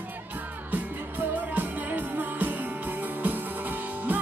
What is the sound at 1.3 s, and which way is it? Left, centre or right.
Music, right.